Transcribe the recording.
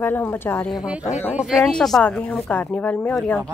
हम जा रहे हैं वहाँ पर। तो फ्रेंड्स अब आ गए हम कार्निवल में और यहाँ।